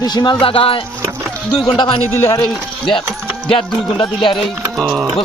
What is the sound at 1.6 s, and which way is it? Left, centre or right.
Speech, left.